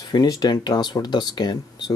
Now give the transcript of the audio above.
Finished and transferred the scan. So